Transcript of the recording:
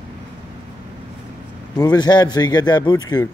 Move his head so you get that boot scoot.